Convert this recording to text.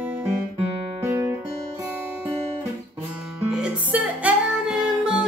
It's an animal.